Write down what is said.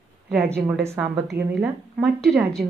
രാജ്യങ്ങളുടെ സാമ്പത്തിക നില മറ്റു രാജ്യങ്ങൾ.